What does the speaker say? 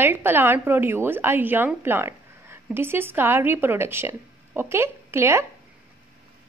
Adult plant produce a young plant. This is called reproduction. Okay, clear?